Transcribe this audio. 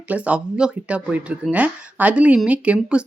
Necklace அவ்வளோ ஹிட்டாக போயிட்டுருக்குங்க. அதுலேயுமே கெம்பு.